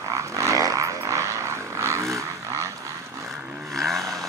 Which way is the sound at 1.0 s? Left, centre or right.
Right.